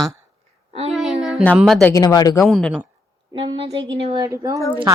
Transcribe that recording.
ఆయన నమ్మదగినవాడుగా ఉండును. నమ్మదగిన వాడుగా ఉండును.